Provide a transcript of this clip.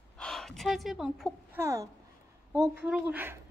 체지방 폭파. 프로그램.